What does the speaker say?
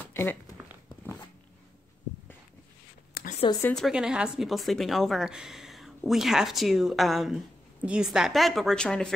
So since we're going to have some people sleeping over, we have to use that bed, but we're trying to figure